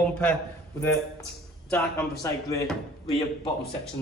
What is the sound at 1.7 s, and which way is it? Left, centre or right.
Speech, centre.